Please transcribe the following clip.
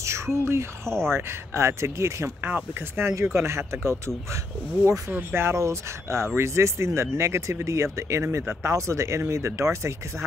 Truly hard to get him out, because now you're going to have to go to warfare battles, resisting the negativity of the enemy, the thoughts of the enemy, the darts, because